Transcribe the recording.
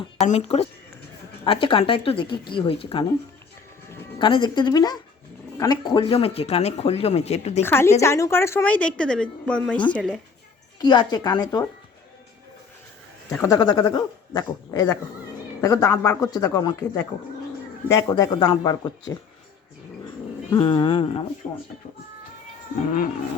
Admit করে। আচ্ছা, কানটা একটু দেখি কি হয়েছে কানে। কানে দেখতে দিবি না? কানে খোল জমেছে, কানে খোল জমেছে, একটু দেখি। খালি চালু করার সময় দেখতে দেবে বদমাইশ ছেলে। কি আছে কানে তোর? দেখো দেখো দেখো দেখো দেখো, এই দেখো দেখো, দাঁত বার করছে, দেখো আমাকে, দেখো দেখো দেখো, দাঁত বার করছে। আমার শোন শোন।